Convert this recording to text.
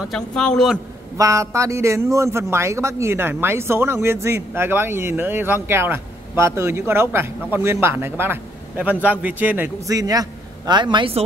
Trắng phau luôn. Và ta đi đến luôn phần máy, các bác nhìn này, máy số là nguyên zin. Đây các bác nhìn nữa gioăng keo này. Và từ những con ốc này nó còn nguyên bản này các bác này. Đây phần gioăng phía trên này cũng zin nhá. Đấy, máy số.